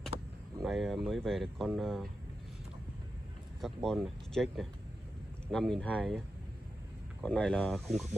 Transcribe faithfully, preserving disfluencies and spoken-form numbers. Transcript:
Hôm nay mới về được con carbon này, check này, năm nghìn hai nhé. Con này là khung carbon.